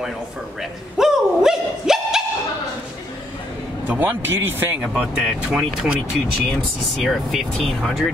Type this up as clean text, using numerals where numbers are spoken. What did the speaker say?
Going out for a rip. Woo! The one beauty thing about the 2022 GMC Sierra 1500